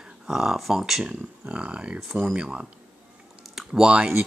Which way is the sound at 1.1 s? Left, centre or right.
Right.